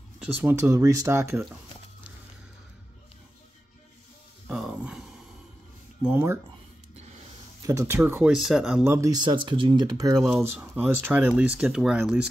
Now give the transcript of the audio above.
Just went to the restock at Walmart. Got the turquoise set. I love these sets because you can get the parallels. I always try to at least get to where I at least